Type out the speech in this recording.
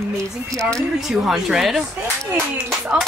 Amazing PR in her 200. Thanks. Oh.